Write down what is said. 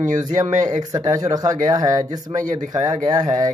Museum में एक statue रखा गया है जिसमें ये दिखाया गया है।